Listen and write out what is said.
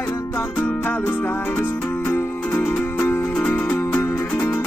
Until Palestine is free.